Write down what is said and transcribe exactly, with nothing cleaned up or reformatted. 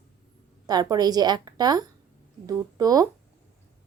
তারপর এই যে একটা, দুটো।